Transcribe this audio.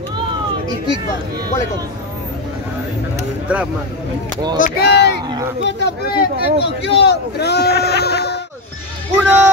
Y Kickback. ¿Cuál escoges? Trap, man. Ok, JP escogió trap. 1.